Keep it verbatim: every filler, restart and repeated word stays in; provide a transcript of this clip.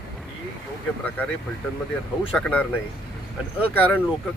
ही योग्य प्रकारे फलटणमध्ये राहू शकणार नाही आणि अकारण लोक.